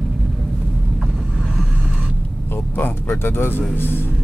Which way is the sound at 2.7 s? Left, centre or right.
Left.